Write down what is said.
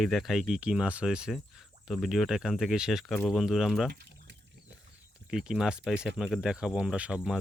দেখাই কি কি মাছ হয়েছে। তো ভিডিওটা এখান থেকে শেষ করবো বন্ধুরা। আমরা কি কি মাছ পাইছি আপনাকে দেখাবো আমরা সব মাছ।